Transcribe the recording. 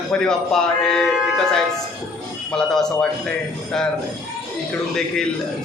गणपती बाप्पा हे एकच आहेत मला तर असं वाटतंय. तर इकडून देखील.